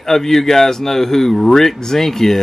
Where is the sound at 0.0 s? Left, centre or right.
Centre.